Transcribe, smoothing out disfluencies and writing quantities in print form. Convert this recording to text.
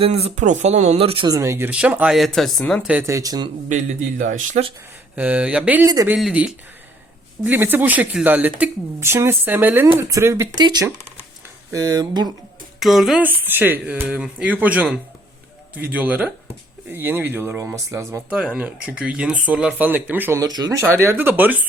Denizli Pro falan, onları çözmeye girişeceğim. AYT açısından, TYT için belli değil daha işler. Ya belli de belli değil. Limiti bu şekilde hallettik. Şimdi SML'nin de türevi bittiği için bu gördüğünüz şey Eyüp Hoca'nın videoları. Yeni videolar olması lazım hatta yani, çünkü yeni sorular falan eklemiş, onları çözmüş. Her yerde de Barış.